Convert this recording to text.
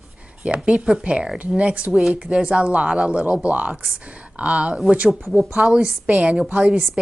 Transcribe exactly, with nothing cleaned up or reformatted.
Yeah, be prepared. Next week, there's a lot of little blocks, uh, which will, will probably span. You'll probably be spanning.